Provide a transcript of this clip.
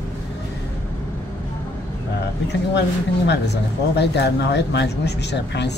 و می‌تونی اونور بزنی، می‌تونی اینور بزنی. خب ولی در نهایت مجموعش بیشتر 5.